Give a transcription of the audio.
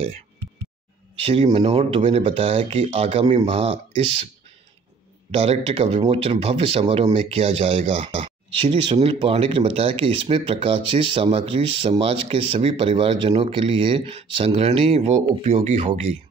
श्री मनोहर दुबे ने बताया कि आगामी माह इस डायरेक्टरी का विमोचन भव्य समारोह में किया जाएगा। श्री सुनील पौराणिक ने बताया कि इसमें प्रकाशित सामग्री समाज के सभी परिवारजनों के लिए संग्रहणीय व उपयोगी होगी।